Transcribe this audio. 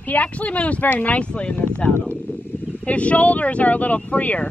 He actually moves very nicely in this saddle. His shoulders are a little freer.